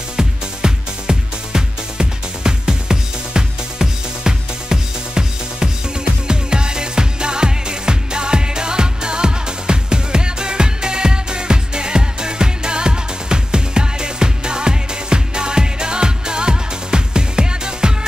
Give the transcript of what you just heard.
Tonight is the night, is the night of love. Forever and ever is never enough. Tonight is the night, is the night of love. Together forever.